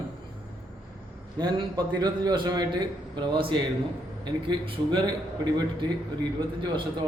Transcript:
ഞാൻ 10-25 വർഷമായിട്ട് പ്രവാസിയായിരുന്നു. എനിക്ക് ഷുഗർ പിടിപെട്ടിട്ട് ഒരു 25 വർഷത്തോളം.